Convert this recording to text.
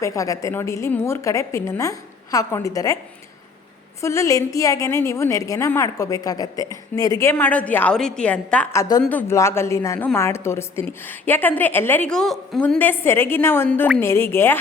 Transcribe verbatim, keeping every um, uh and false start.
ಬೇಕಾಗತ್ತೆ. ನೋಡಿ, ಇಲ್ಲಿ ಮೂರು ಕಡೆ ಪಿನ್ನನ್ನು ಹಾಕ್ಕೊಂಡಿದ್ದಾರೆ. ಫುಲ್ಲು ಲೆಂತಿಯಾಗೇ ನೀವು ನೆರಿಗೆನ ಮಾಡ್ಕೋಬೇಕಾಗತ್ತೆ. ನೆರಿಗೆ ಮಾಡೋದು ಯಾವ ರೀತಿ ಅಂತ ಅದೊಂದು ವ್ಲಾಗಲ್ಲಿ ನಾನು ಮಾಡಿ ತೋರಿಸ್ತೀನಿ. ಯಾಕಂದರೆ ಎಲ್ಲರಿಗೂ ಮುಂದೆ ಸೆರಗಿನ ಒಂದು ನೆರಿಗೆ.